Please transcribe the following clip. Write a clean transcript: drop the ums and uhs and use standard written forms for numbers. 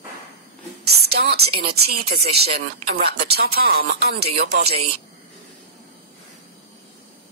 Start in a T position and wrap the top arm under your body.